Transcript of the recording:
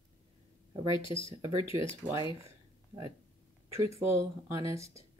A righteous, a virtuous wife, a truthful, honest,